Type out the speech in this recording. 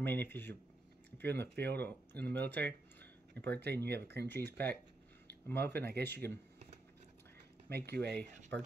I mean, if you're in the field or in the military, your birthday, and you have a cream cheese pack, a muffin, I guess you can make you a birthday.